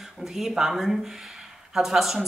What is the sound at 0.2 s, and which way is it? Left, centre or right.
Speech, centre.